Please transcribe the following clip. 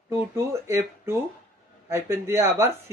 22F2 hyphen দিয়ে আবার।